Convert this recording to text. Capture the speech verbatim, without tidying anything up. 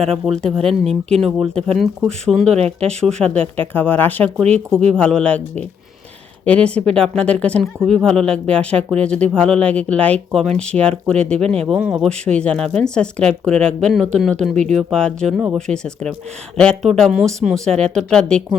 আপনারা বলতে পারেন, নিমকিনও বলতে পারেন। খুব সুন্দর একটা সুস্বাদু একটা খাবার, আশা করি খুবই ভালো লাগবে। এই রেসিপিটা আপনাদের কাছে খুবই ভালো লাগবে আশা করি। যদি ভালো লাগে like, comment, share করে দেবেন এবং অবশ্যই জানাবেন, সাবস্ক্রাইব করে রাখবেন নতুন নতুন ভিডিও পাওয়ার জন্য অবশ্যই সাবস্ক্রাইব। আর এতটা মুসমুস আর এতটা দেখুন।